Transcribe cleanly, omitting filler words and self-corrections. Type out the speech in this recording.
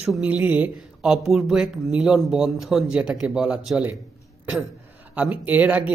মিলিয়ে অপূর্ব এক মিলন বন্ধন যেটাকে বলা চলে। আমি এর আগে।